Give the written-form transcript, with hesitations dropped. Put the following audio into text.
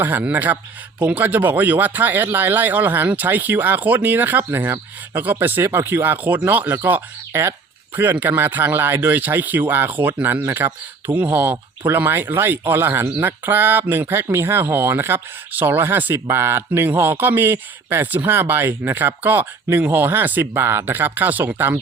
หันต์นะครับ ผมก็จะบอกว่าอยู่ว่าถ้า add ไลน์ไร่อรหันต์ใช้ QR code นี้นะครับ แล้วก็ไป save เอา QR code เนาะแล้วก็ add เพื่อนกันมาทางไลน์โดยใช้ QR code นั้นนะครับ ถุงห่อผลไม้ไร่อรหันต์นะครับ1แพ็คมี 5ห่อนะครับ250 บาท 1ห่อก็มี 85 ใบนะครับ ก็1ห่อ50 บาทนะครับ ค่าส่งตาม